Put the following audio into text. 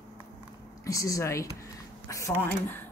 This is a fine